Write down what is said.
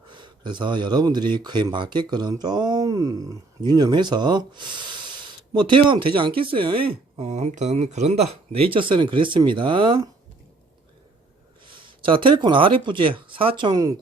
그래서 여러분들이 그에 맞게끔 좀 유념해서 뭐 대응하면 되지 않겠어요? 아무튼 그런다. 네이처셀은 그랬습니다. 자, 텔콘 RF제.